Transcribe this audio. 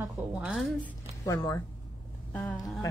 Cool ones. One more.